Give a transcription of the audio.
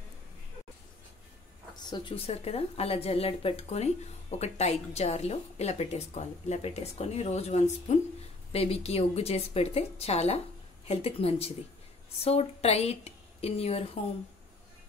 So చూసారు కదా, అలా జల్లెడ పెట్టుకొని ఒక టైట్ జార్లో ఇలా పెట్టేసుకోవాలి. ఇలా పెట్టేసుకొని రోజు 1 స్పూన్ బేబీకి ఒగ్గు చేసి పెడితే చాలా హెల్త్కి మంచిది. So try it in your home.